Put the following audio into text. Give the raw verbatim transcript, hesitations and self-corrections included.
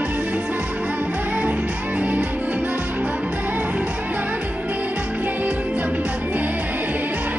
차 안에 우린 아무 말 없네. 너는 그렇게 운전만 해.